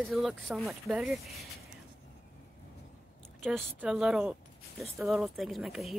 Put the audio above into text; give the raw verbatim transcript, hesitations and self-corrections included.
It looks so much better. Just the little, just the little things make a huge.